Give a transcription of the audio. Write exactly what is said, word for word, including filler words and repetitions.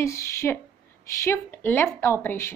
Shift left operation.